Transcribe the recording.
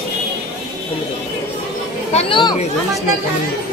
Tannu.